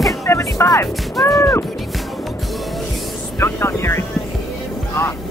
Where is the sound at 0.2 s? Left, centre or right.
Left.